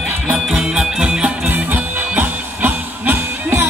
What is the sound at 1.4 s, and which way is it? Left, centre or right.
Music, right.